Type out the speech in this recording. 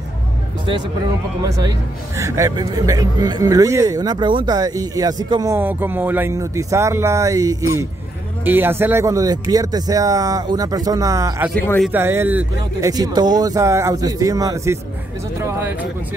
Ustedes se ponen un poco más ahí. Luigi, una pregunta, y así como la hipnotizarla y hacerla que cuando despierte sea una persona, así como le dijiste a él, exitosa, autoestima. Sí. Eso trabaja el subconsciente.